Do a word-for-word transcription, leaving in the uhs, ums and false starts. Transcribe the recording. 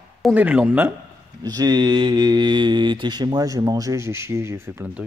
On est le lendemain. J'ai été chez moi, j'ai mangé, j'ai chié, j'ai fait plein de trucs.